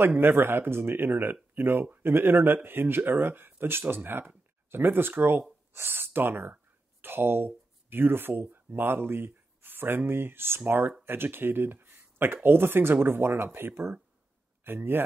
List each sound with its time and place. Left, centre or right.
0.0 s speech: right
10.6 s speech: right